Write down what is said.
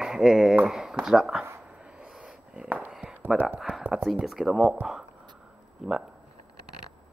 こちら、まだ熱いんですけども、今。